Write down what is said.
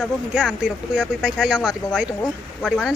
Tabuk hinkhe ang twi rok tukui yakui paikha, yang watwi bo wai tongo. Watwi wana.